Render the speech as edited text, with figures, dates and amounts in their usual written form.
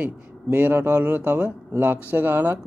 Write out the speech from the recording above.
මේ රටවල් වල තව ලක්ෂ ගාණක්.